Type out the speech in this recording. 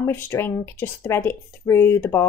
With string, just thread it through the ball.